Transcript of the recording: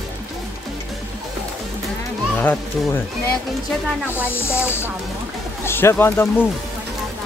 Ia duwe. Me kin chef pahn apwalih ehu kamwo. Chef on the move.